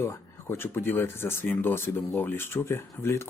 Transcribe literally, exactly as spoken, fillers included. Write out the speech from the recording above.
Хочу поділитися своїм досвідом ловлі щуки влітку.